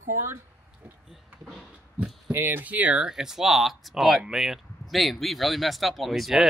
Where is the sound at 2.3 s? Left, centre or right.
Right.